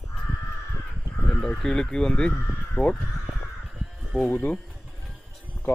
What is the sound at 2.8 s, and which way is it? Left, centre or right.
Speech, left.